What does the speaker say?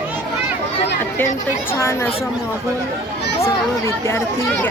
अत्यंत छान असा माहोल, सर्व विद्यार्थी.